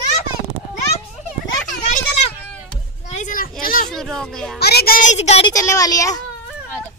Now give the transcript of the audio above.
गाड़ी चला, गाड़ी चला, चलो शुरू हो गया। अरे गाइस गाड़ी चलने वाली है।